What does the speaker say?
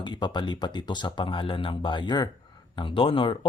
Ipapalipat ito sa pangalan ng buyer, ng donor.